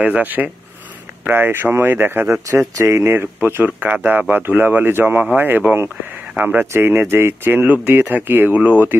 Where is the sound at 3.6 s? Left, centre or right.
Right.